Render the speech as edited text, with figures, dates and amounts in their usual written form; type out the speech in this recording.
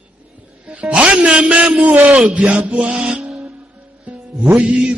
Ọ na-eme m obi abụọ. Oyi.